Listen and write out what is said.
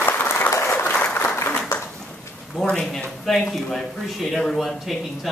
Morning, and thank you. I appreciate everyone taking time.